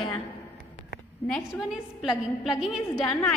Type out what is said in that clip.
Next one is plugging. Plugging is done.